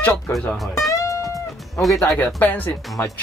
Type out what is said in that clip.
捽佢上去。OK，但係其實 bend 線唔係。